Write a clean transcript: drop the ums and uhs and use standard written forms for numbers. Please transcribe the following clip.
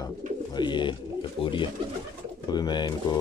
और ये कपूरी है। अभी मैं इनको।